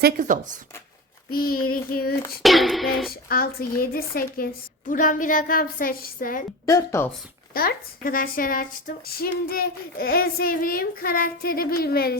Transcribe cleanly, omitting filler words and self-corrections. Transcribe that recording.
8 olsun. 1, 2, 3, 4, 5, 6, 7, 8. Buradan bir rakam seçsin. 4 olsun. 4. Arkadaşlar açtım. Şimdi en sevdiğim karakteri bilmeli.